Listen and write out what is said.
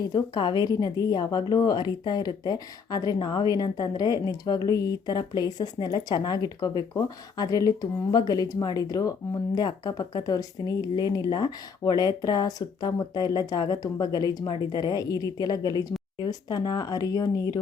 ಇದು ಕಾವೇರಿ ನದಿ ಯಾವಾಗಲೂ ಹರಿತಾ ಇರುತ್ತೆ. ಆದರೆ ನಾವೇನಂತಂದರೆ ನಿಜವಾಗ್ಲೂ ಈ ಥರ ಪ್ಲೇಸಸ್ನೆಲ್ಲ ಚೆನ್ನಾಗಿ ಇಟ್ಕೋಬೇಕು. ಆದರೆ ಇಲ್ಲಿ ತುಂಬ ಗಲೀಜು ಮಾಡಿದರು. ಮುಂದೆ ಅಕ್ಕಪಕ್ಕ ತೋರಿಸ್ತೀನಿ, ಇಲ್ಲೇನಿಲ್ಲ. ಹೊಳೆ ಹತ್ರ ಸುತ್ತಮುತ್ತ ಎಲ್ಲ ಜಾಗ ತುಂಬ ಗಲೀಜು ಮಾಡಿದ್ದಾರೆ. ಈ ರೀತಿ ಎಲ್ಲ ಗಲೀಜು ದೇವಸ್ಥಾನ ಹರಿಯೋ ನೀರು.